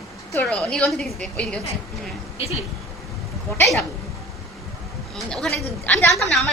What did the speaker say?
তোর নীলগঞ্জের দিকে যেতে, ওইদিকে হচ্ছে। গেছিলি? কটাই যাবো ওখানে? আমি জানতাম না আমার।